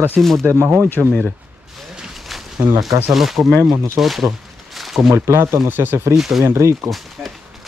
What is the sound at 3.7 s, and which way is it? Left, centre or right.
Speech, right.